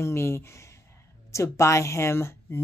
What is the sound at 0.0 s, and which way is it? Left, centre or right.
Speech, left.